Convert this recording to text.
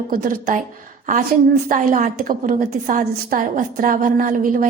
కుదురుతాయి. ఆశించిన స్థాయిలో ఆర్థిక పురోగతి సాధిస్తారు. వస్త్రాభరణాలు, విలువైన